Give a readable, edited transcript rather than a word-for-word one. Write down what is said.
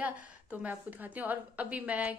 तो मैं आपको दिखाती हूँ। और अभी मैं